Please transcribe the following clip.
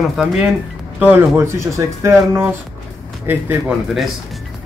También todos los bolsillos externos. Bueno, tenés.